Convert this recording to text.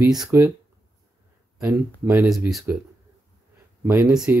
B square and minus b square, minus ab.